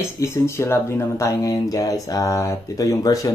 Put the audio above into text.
Isn't She Lovely naman tayo ngayon, guys. At ito yung version.